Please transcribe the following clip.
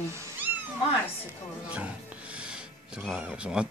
Марсик.